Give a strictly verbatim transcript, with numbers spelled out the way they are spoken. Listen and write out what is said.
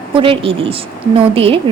চাঁদপুরের ইলিশ নদীর।